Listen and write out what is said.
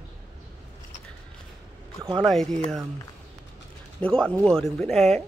Cái khóa này thì nếu các bạn mua ở đường Viễn E.